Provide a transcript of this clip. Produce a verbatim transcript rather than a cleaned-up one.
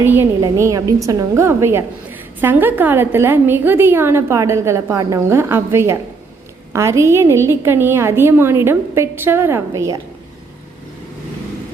வாழிய நிலனே அப்படின்னு சொன்னவங்க ஔவையார். சங்க காலத்தில் மிகுதியான பாடல்களை பாடினவங்க ஔவையார். அரிய நெல்லிக்கனியை அதியமானிடம் பெற்றவர் ஔவையார்.